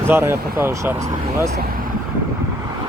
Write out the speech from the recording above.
Зараз я покажу ще раз на колеса.